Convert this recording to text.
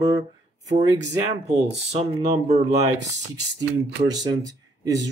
For example, some number like 16% is